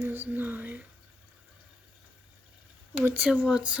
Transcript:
Не знаю. Оце вот.